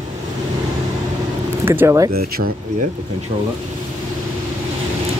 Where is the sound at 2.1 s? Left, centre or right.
Right.